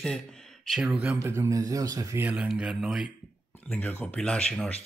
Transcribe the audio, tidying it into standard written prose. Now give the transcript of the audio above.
Și rugăm pe Dumnezeu să fie lângă noi, lângă copilașii noștri.